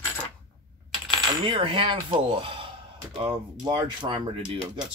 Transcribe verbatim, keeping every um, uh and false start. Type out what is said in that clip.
A mere handful of large primer to do. I've got